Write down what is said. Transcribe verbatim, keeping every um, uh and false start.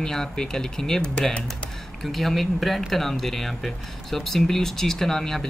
यहाँ पे क्या लिखेंगे, ब्रांड, क्योंकि हम एक ब्रांड का नाम दे रहे हैं यहाँ पे। सो अब सिंपली उस चीज़ का नाम यहाँ पे।